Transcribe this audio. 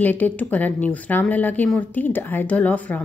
Related to current news, Ramlala की मूर्ति, the idol of Ram.